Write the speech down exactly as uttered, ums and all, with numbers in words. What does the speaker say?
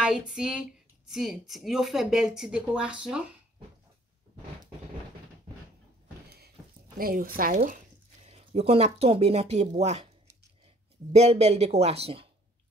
Ayiti, ti, ti, yo fè bèl ti dekorasyon. Men yo sa yo. Yo konn ap tonbe nan pye bwa. Bèl, bèl dekorasyon.